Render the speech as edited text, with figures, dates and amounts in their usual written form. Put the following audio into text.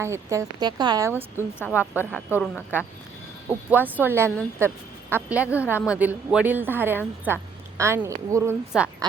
आहेत त्या त्या काळ्या वस्तूंचा वापर हा करू नका. उपवास सोडल्यानंतर आपल्या घरामधील वडीलधाऱ्यांचा आणि गुरूंचा.